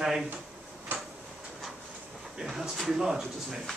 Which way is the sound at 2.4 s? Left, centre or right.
Centre.